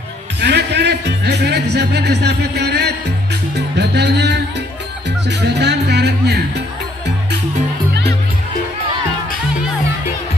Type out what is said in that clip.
Karet, karet, ayo karet disiapkan estafet karet. Botolnya, sedotan karetnya.